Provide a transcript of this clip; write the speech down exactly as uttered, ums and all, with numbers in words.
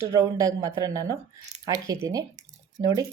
ರೌಂಡಾಗಿ ಮಾತ್ರ ನಾನು ಹಾಕಿದ್ದೀನಿ ನೋಡಿ.